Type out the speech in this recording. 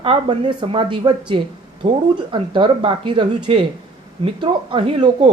આ બંને સમાધિ વચ્ચે થોડું જ અંતર બાકી રહ્યું છે. મિત્રો, અહીં લોકો.